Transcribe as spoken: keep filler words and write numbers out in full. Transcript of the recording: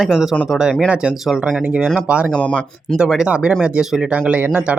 வந்து சொன்னதோட மீனாட்சி வந்து சொல்கிறாங்க, நீங்கள் வேணா பாருங்க மாமா, இந்த வாட்டி தான் அபிராமி அத்தையை சொல்லிட்டாங்கல்ல, என்ன தடை.